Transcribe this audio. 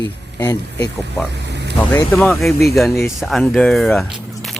and Eco Park. Okay, ito mga kaibigan is under